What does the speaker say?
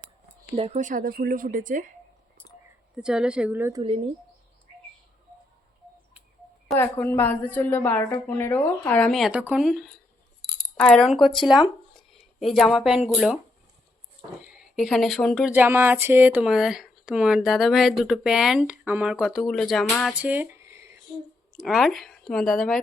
দেখো সাদা ফুলও ফুটেছে, তো চলো সেগুলো তুলে নিই। এখন বাজতে চললো 12টা 15, আর আমি এতক্ষণ আয়রন করছিলাম এই জামা প্যান্টগুলো। এখানে সন্টুর জামা আছে, তোমার দাদা ভাইয়ের দুটো প্যান্ট, আমার কতগুলো জামা আছে, আর তোমার দাদা ভাইয়ের।